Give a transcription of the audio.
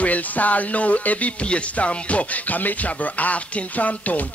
Else all know every place stamp up. Come me travel often from town.